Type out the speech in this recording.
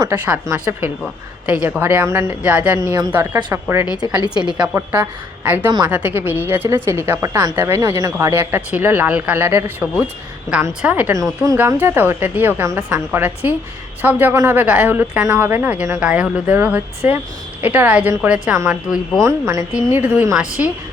ওটা 7 মাসে ফেলবো। তাই যে ঘরে আমরা যা যা নিয়ম দরকার সব করে নিয়েছি। খালি চেলি কাপড়টা একদম মাথা থেকে বেরিয়ে গেছিলো, চেলি কাপড়টা আনতে পারিনি, ওই জন্য ঘরে একটা ছিল লাল কালারের সবুজ গামছা, এটা নতুন গামছা, তো ওটা দিয়ে ওকে আমরা স্নান করাচ্ছি। সব যখন হবে গায়ে হলুদ কেন হবে না, ওই জন্য গায়ে হলুদেরও হচ্ছে। এটার আয়োজন করেছে আমার দুই বোন, মানে তিন্নির দুই মাসি।